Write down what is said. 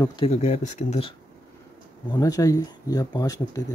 नुक्ते का गैप इसके अंदर होना चाहिए या 5 नुक्ते का।